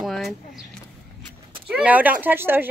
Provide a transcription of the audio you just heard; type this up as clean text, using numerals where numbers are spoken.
One. No, don't touch those.